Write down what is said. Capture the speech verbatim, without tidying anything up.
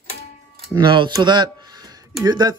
No, so that, that.